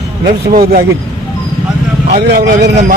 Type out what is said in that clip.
ನಡೆಸಬಹುದಾಗಿತ್ತು. ಆದರೆ ಅವರು ಅದನ್ನು.